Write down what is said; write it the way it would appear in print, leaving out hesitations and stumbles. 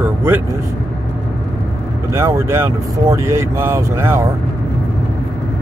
Or witness, but now we're down to 48 miles an hour.